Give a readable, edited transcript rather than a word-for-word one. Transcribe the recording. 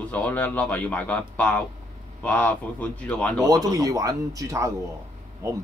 所呢一粒啊要買過一包，哇！款款豬都玩到。我中意玩豬叉嘅喎，我唔。